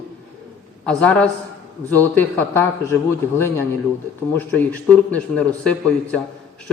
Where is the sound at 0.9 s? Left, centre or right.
Centre.